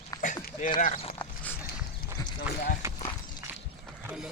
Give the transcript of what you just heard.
13, 14.